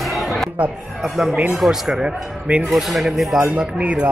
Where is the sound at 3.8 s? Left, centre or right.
Right.